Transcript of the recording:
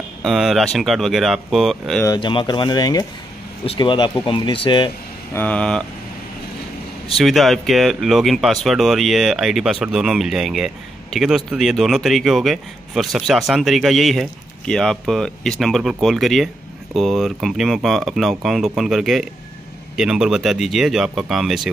Ration card वगैरह आपको जमा करवाने रहेंगे। उसके बाद आपको कंपनी से सुविधा ऐप के लॉगिन पासवर्ड और ये आईडी पासवर्ड दोनों मिल जाएंगे। ठीक है दोस्तों, ये दोनों तरीके हो गए। पर सबसे आसान तरीका यही है कि आप इस नंबर पर कॉल करिए और कंपनी में अपना अकाउंट ओपन करके ये नंबर बता दीजिए जो आपका काम वैसे।